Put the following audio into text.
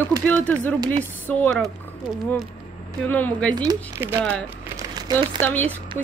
Я купила это за рублей 40 в пивном магазинчике, да. Потому что там есть.